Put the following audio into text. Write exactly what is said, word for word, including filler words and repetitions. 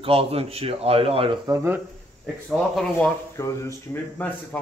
Qadın kişi ayrı-ayrılıqdadır. Ekskalatoru var, gördüyünüz kimi. Mən sizə.